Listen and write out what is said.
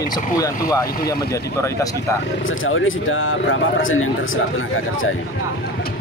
Sepuh yang tua itu yang menjadi prioritas kita. Sejauh ini sudah berapa persen yang terserap tenaga kerjanya?